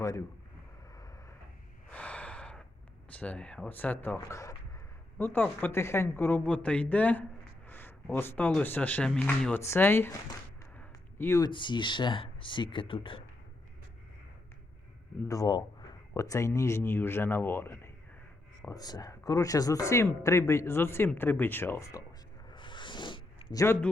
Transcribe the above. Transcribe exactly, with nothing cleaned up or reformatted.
Варю. Це, оце так. Ну так, потихеньку робота йде. Осталося ще мені оцей. І оці ще сіки тут. Два. Оцей нижній вже наварений. Оце. Коротше, з оцим три, би- з оцим три бича осталось. Я думаю.